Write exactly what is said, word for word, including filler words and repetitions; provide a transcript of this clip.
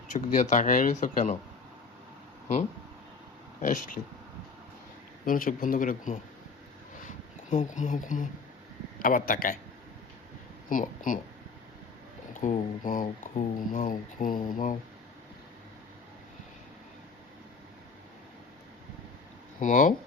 চোখ দিয়ে তাকাই রয়েছো কেন? হুম, আসলি দুটো চোখ বন্ধ করে ঘুমো ঘুমো ঘুমো ঘুমো। আবার তাকায়, ঘুমো ঘুমো ঘুমাও ঘুমাও ঘুমাও ঘুমাও।